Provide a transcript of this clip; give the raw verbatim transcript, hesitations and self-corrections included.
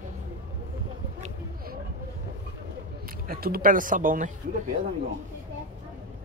É tudo pedra sabão, né? Tudo é pedra, amigão.